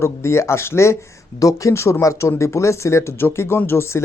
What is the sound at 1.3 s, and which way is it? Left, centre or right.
Speech, left.